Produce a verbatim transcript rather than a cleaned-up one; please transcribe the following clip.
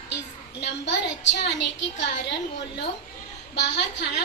इस नंबर अच्छा आने के कारण वो लोग बाहर खाना।